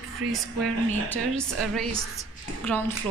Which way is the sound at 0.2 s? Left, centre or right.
Right.